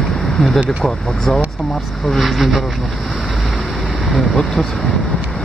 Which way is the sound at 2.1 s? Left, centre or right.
Centre.